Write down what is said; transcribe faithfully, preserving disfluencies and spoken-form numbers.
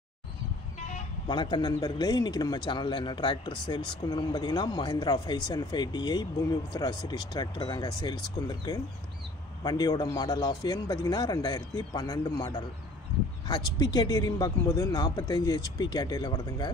வணக்கம் நண்பர்களே, இன்றைக்கி நம்ம சேனலில் என்ன டிராக்டர் சேல்ஸ்க்கு வந்துடும் பார்த்தீங்கன்னா Mahindra five seven five D I Bhoomiputra series tractor தாங்க சேல்ஸ்க்கு வந்திருக்கு. வண்டியோட மாடல் ஆஃப் இயர்னு பார்த்தீங்கன்னா ரெண்டாயிரத்தி பன்னெண்டு மாடல். ஹெச்பி கேட்டகரின்னு பார்க்கும்போது நாற்பத்தஞ்சு ஹெச்பி கேட்டகரியில் வருதுங்க.